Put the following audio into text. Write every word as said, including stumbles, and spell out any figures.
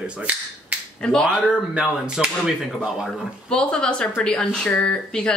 Tastes like. And both, watermelon. So what do we think about watermelon? Both of us are pretty unsure because.